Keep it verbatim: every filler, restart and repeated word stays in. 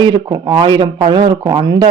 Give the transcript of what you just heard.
இருக்கும், ஆயிரம் பழம் இருக்கும். அந்த.